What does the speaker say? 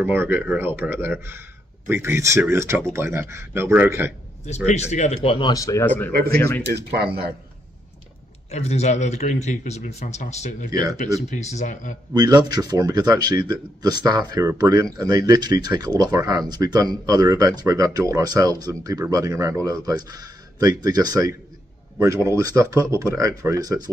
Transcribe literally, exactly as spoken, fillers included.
Margaret, her helper out there, we'd be in serious trouble by now. No, we're okay. We're It's pieced okay. together quite nicely, hasn't it? Really? I mean, Everything is, is planned now. Everything's out there. The greenkeepers have been fantastic. They've got the bits Yeah, the- and pieces out there. We love Treform because actually the, the staff here are brilliant and they literally take it all off our hands. We've done other events where we've had to do it all ourselves and people are running around all over the place. They, they just say, where do you want all this stuff put? We'll put it out for you. So it's